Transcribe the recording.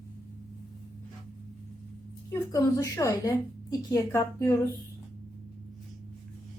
Yufkamızı şöyle ikiye katlıyoruz.